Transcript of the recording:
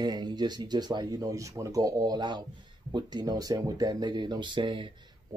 And you just like, you know, you just want to go all out with, you know what I'm saying, with that nigga, you know what I'm saying?